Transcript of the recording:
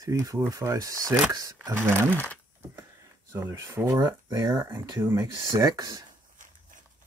3, 4, 5, 6 of them. So there's 4 there and 2 makes 6.